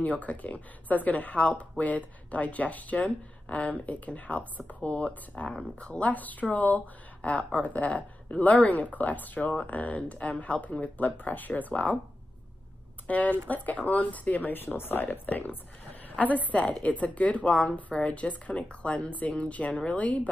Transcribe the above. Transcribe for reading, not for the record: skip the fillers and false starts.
Your cooking. So it's going to help with digestion. It can help support cholesterol or the lowering of cholesterol and helping with blood pressure as well. And let's get on to the emotional side of things. As I said, it's a good one for just kind of cleansing generally, but